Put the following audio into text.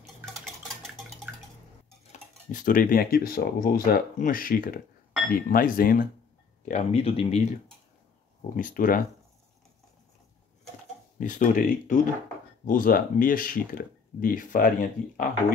Misturei bem aqui, pessoal. Eu vou usar uma xícara de maisena, que é amido de milho. Vou misturar. Misturei tudo. Vou usar meia xícara de farinha de arroz.